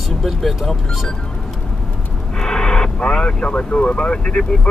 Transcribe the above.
C'est une belle bête, hein, en plus. Ouais, cher bateau, bah, c'est des bons.